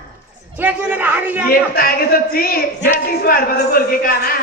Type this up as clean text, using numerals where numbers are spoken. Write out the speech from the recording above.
చేతులు రాని. ఏం తాగేసి వచ్చి తీసి వాడిపోతే కొలికే కానా?